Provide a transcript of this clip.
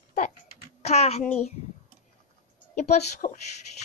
Carne. E pode.